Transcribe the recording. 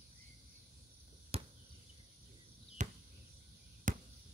(no speech)